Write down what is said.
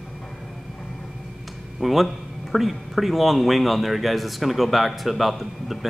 We want pretty long wing on there, guys. It's going to go back to about the